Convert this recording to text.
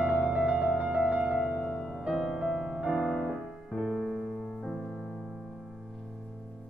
(no speech)